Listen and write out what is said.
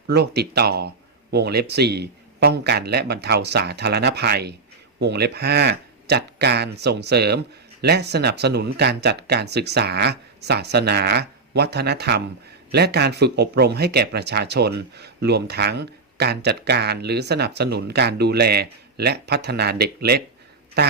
โรคติดต่อ วงเล็บ 4 ป้องกันและบรรเทาสาธารณภัย วงเล็บ 5 จัดการส่งเสริม และสนับสนุนการจัดการศึกษา ศาสนา วัฒนธรรม และการฝึกอบรมให้แก่ประชาชน รวมทั้งการจัดการหรือสนับสนุนการดูแลและพัฒนาเด็กเล็ก ตา